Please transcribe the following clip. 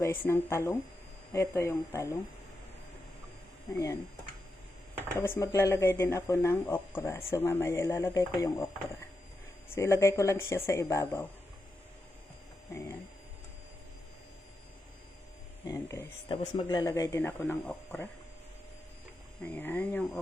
Guys, ng talong. Ito yung talong. Ayan. Tapos maglalagay din ako ng okra. So mamaya ilalagay ko yung okra. So ilagay ko lang siya sa ibabaw. Ayan. Ayan guys. Tapos maglalagay din ako ng okra. Ayan yung